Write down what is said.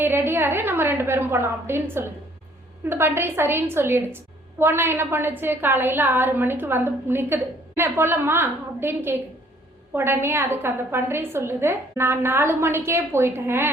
ரெடியாரு, நம்ம ரெண்டு பேரும் போகலாம் அப்படின்னு சொல்லுது. இந்த பன்றி சரின்னு சொல்லிடுச்சு. ஓநாய் என்ன பண்ணுச்சு, காலையில் 6 மணிக்கு வந்து நிற்குது. என்ன போலாமா அப்படின்னு கேட்குது. உடனே அதுக்கு அந்த பன்றி சொல்லுது, நான் 4 மணிக்கே போயிட்டேன்.